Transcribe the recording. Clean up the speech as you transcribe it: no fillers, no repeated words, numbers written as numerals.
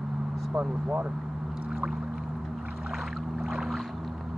Spun with water.